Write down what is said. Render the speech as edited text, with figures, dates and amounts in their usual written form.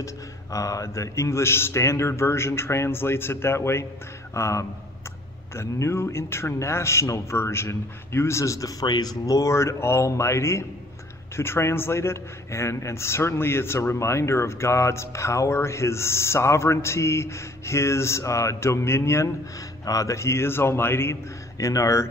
The English Standard Version translates it that way. The New International Version uses the phrase Lord Almighty to translate it, and certainly it's a reminder of God's power, His sovereignty, His dominion, that He is Almighty. In our